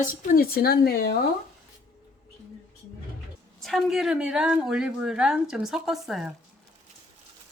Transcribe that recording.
10분이 지났네요. 참기름이랑 올리브유랑 좀 섞었어요.